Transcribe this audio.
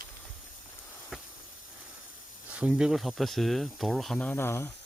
성벽을 쌓듯이 돌 하나하나.